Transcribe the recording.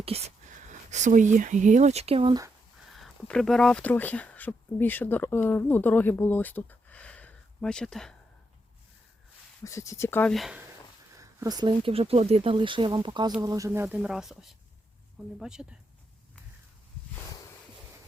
Якісь свої гілочки вон поприбирав трохи, щоб більше ну, дороги було ось тут. Бачите? Ось ці цікаві рослинки вже плоди дали, що я вам показувала вже не один раз. Ось. Вони, бачите?